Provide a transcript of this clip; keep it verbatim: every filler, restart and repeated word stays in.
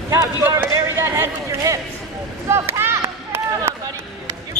Cap, you gotta bury that head with your hips. Go, Cap! Come on, buddy. You're